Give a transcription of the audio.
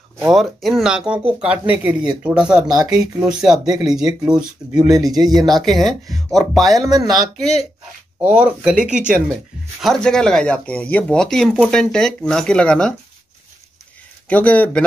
और इन नाकों को काटने के लिए थोड़ा सा नाके ही क्लोज से आप देख लीजिए, क्लोज व्यू ले लीजिए, ये नाके हैं और पायल में नाके और गले की चेन में हर जगह लगाए जाते हैं। ये बहुत ही इंपॉर्टेंट है नाके लगाना, क्योंकि बिना